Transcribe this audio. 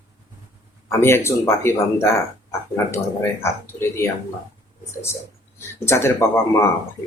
আমি একজন পাপী বান্দা আপনার দরবারে হাত তুলে দিয়ে আল্লাহ বলতেছে, যাদের বাবা মা ভাই।